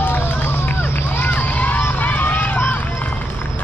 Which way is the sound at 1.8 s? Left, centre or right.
Left.